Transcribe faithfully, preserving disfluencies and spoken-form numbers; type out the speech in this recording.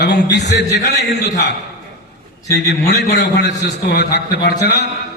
এবং বিশ্বের যেখানে হিন্দু থাক, সেই দিন মনে করে ওখানে শ্রেষ্ঠভাবে থাকতে পারছে না।